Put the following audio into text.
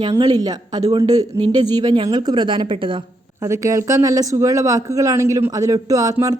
ഞങ്ങളില്ല. അതുകൊണ്ട് നിന്റെ ജീവൻ ഞങ്ങൾക്ക് പ്രധാനപ്പെട്ടതാ. അത് കേൾക്കാൻ നല്ല സുഖമുള്ള വാക്കുകളാണെങ്കിലും അതിലൊട്ടും ആത്മാർത്ഥ.